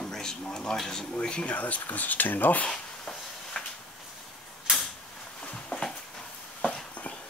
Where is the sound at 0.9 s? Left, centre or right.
Left.